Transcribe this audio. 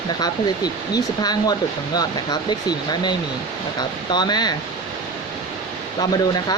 นะครับสถิติ25 งวดหลุดหนึ่งงวดนะครับ เลข4มีไหมไม่มีนะครับ ต่อมา เรามาดูนะครับ